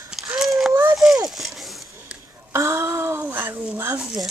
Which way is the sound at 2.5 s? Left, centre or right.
Right.